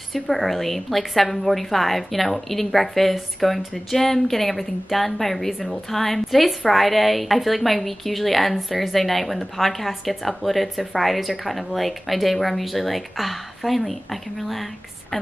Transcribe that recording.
super early, like 7:45, you know, eating breakfast, going to the gym, getting everything done by a reasonable time. Today's Friday. I feel like my week usually ends Thursday night when the podcast gets uploaded, so Fridays are kind of like my day where I'm usually like, ah, finally I can relax and